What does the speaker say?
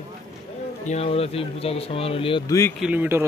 यहाँबाट चाहिँ पूजाको सामानहरू लिएर 2 किलोमिटर।